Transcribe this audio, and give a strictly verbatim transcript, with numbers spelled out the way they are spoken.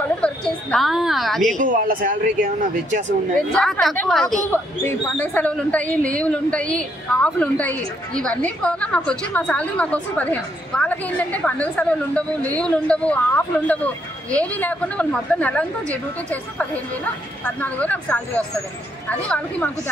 Already work చేస్తున్నారు. మీకు వాళ్ళ శాలరీకి ఏమైనా వ్యత్యాసం ఉందా? వ్యత్యాసం అంటే మాకు ఈ పండుగ సెలవులు ఉంటాయి, లీవులు ఉంటాయి, ఆఫ్లు ఉంటాయి. ఇవన్నీ పోగా మాకు వచ్చి మా శాలరీ మాకు వస్తుంది పదిహేను. వాళ్ళకి ఏంటంటే పండుగ సెలవులు ఉండవు, లీవులు ఉండవు, ఆఫ్లు ఉండవు, ఏవి లేకుండా వాళ్ళు మొత్తం నెలంతా డ్యూటీ చేస్తే పదిహేను వేలు పద్నాలుగు వేలు ఒక శాలరీ వస్తుంది. అది వాళ్ళకి మాకు.